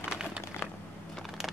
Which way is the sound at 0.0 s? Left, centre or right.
Right.